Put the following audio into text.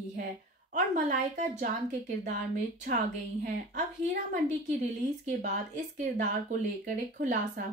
है और मलाइका जान के किरदार में छा गई हैं। अब हीरा मंडी की रिलीज के बाद इस किरदार को लेकर एक खुलासा।